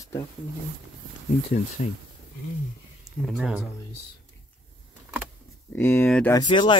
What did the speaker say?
Stuff in here. It's insane. I know. And I feel like.